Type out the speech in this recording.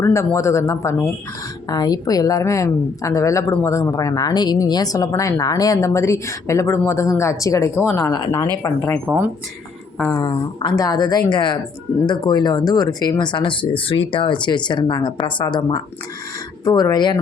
உருண்டை மோதகம் தான் பண்ணுவோம். இப்போ எல்லாருமே அந்த வெள்ளைப்பூண்டு மோதகம் பண்ணுறாங்க. நானே இன்னும் ஏன் சொல்லப்போனால் நானே அந்த மாதிரி வெள்ளைப்பூண்டு மோதகங்க அச்சு கிடைக்கும், நானே பண்ணுறேன் இப்போ. அதை தான் இங்கே இந்த கோயிலில் வந்து ஒரு ஃபேமஸான ஸ்வீட்டாக வச்சுருந்தாங்க பிரசாதமாக. இப்போ ஒரு வழியாக.